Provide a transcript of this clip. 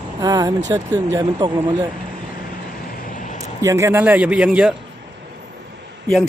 ให้มันเชิดขึ้นอย่าให้มันตกลงมาเลย เอียงแค่นั้นแหละอย่าไปเอียงเยอะ เอียง